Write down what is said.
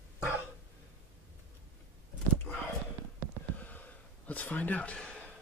Let's find out.